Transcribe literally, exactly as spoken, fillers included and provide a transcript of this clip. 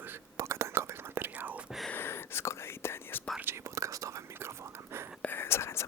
Pogadankowych materiałów. Z kolei ten jest bardziej podcastowym mikrofonem. E, zachęcam.